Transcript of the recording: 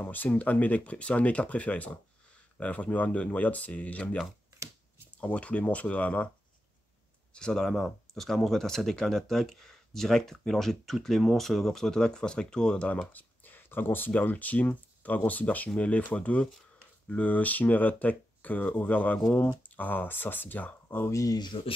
C'est un de mes decks, c'est un de mes cartes préférées, ça. La force murale de Noyade, c'est j'aime bien. On voit tous les monstres dans la main. C'est ça dans la main. Parce qu'un monstre va être assez déclaré en attaque, direct, mélanger toutes les monstres de attaque, face recto dans la main. Dragon Cyber Ultime, Dragon Cyber Chimélé x2, le Chimeratech Over Dragon. Ah, ça c'est bien. Ah oui,